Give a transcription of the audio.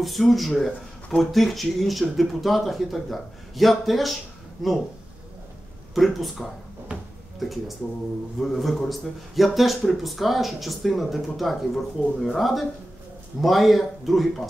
Розповсюджує по тих чи інших депутатах і так далі. Я теж, ну, припускаю, таке я слово використаю, я теж припускаю, що частина депутатів Верховної Ради має другий паспорт.